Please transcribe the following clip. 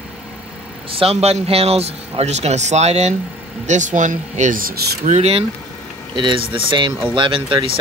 Some button panels are just going to slide in. This one is screwed in. It is the same 11/32.